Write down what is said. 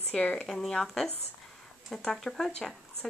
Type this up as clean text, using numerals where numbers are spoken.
Here in the office with Dr. Poggia. So